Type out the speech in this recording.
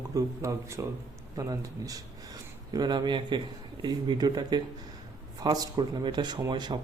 Group লাভ জল, নানান জিনিস। এবার আমি একে এই ভিডিওটাকে ফাস্ট করলাম, এটা সময়।